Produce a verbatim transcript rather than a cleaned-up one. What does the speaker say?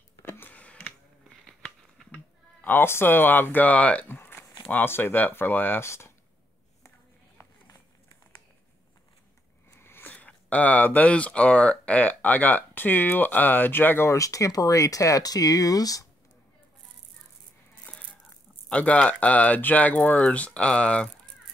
Also, I've got, well, I'll save that for last. Uh, those are, uh, I got two, uh, Jaguar's temporary tattoos. I've got, uh, Jaguar's, uh,